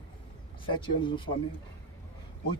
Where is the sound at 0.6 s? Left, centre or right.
Centre.